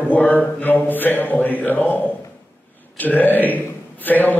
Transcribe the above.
Were no family at all. Today, family.